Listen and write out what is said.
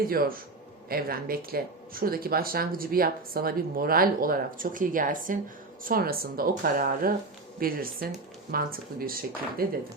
Diyor evren, bekle. Şuradaki başlangıcı bir yap. Sana bir moral olarak çok iyi gelsin. Sonrasında o kararı verirsin mantıklı bir şekilde dedi.